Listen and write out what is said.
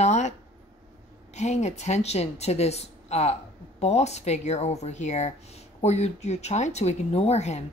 Not paying attention to this boss figure over here, or you're trying to ignore him.